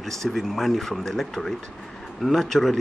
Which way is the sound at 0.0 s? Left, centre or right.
Centre.